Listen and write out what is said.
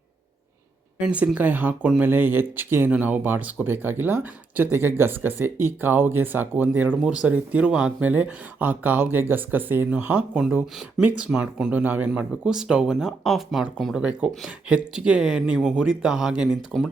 ಮೆಣಸಿನ್ಕಾಯಿ ಹಾಕ್ಕೊಂಡ್ಮೇಲೆ ಹೆಚ್ಚಿಗೆ ಏನು ನಾವು ಬಾಡಿಸ್ಕೋಬೇಕಾಗಿಲ್ಲ. ಜೊತೆಗೆ ಗಸಗಸೆ ಈ ಕಾವಿಗೆ ಸಾಕು. ಒಂದು 2-3 ಸರಿ ತಿರುವಾದಮೇಲೆ ಆ ಕಾವಿಗೆ ಗಸಗಸೆಯನ್ನು ಹಾಕ್ಕೊಂಡು ಮಿಕ್ಸ್ ಮಾಡಿಕೊಂಡು ನಾವೇನು ಮಾಡಬೇಕು, ಸ್ಟೌವನ್ನು ಆಫ್ ಮಾಡ್ಕೊಂಬಿಡಬೇಕು. ಹೆಚ್ಚಿಗೆ ನೀವು ಹುರಿತಾ ಹಾಗೆ ನಿಂತ್ಕೊಂಡ್ಬಿಟ್ರೆ.